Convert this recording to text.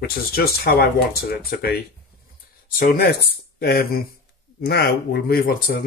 which is just how I wanted it to be. So next, now we'll move on to the